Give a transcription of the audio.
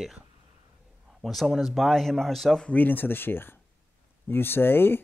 When someone is by him or herself reading to the sheikh, you say,